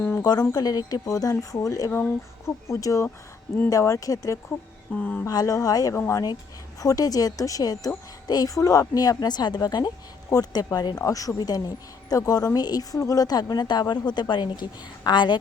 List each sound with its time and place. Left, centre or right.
0.2 s a woman's voice: left
4.9 s speech: centre
5.3 s a woman's voice: left
5.9 s speech: left
6.7 s a woman's voice: left
11.0 s a woman's voice: left